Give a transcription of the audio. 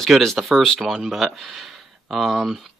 good as the first one, but